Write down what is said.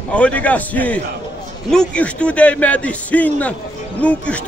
Eu digo assim, nunca estudei medicina, nunca estudei.